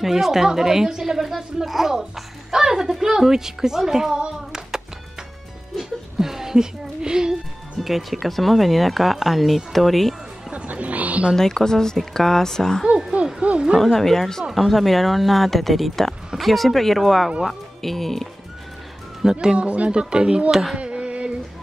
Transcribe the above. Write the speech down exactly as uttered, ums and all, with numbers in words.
Ahí está André. Yo sé la verdad, Santa Claus. ¡Hola, Santa Claus! Uy, chicosita. Ok, chicas, hemos venido acá al Nitori, donde hay cosas de casa. Vamos a mirar, vamos a mirar una teterita. Porque yo siempre hiervo agua y no tengo una teterita.